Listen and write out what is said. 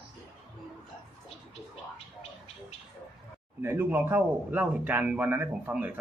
ไหนลุงลองเข้าเล่าเหตุการณ์วันนั้นให้ผมฟังหน่อยครับ